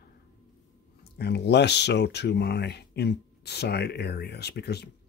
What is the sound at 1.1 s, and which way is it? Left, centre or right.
Speech, left.